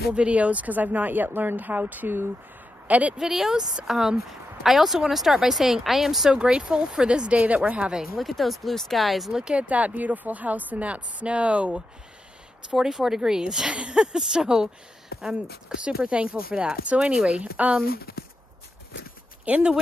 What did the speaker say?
Videos because I've not yet learned how to edit videos. I also want to start by saying I am so grateful for this day that we're having. Look at those blue skies. Look at that beautiful house in that snow. It's 44 degrees. So I'm super thankful for that. So anyway, in the